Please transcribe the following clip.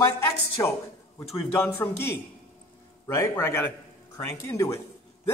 My X choke, which we've done from gi, right? Where I gotta crank into it.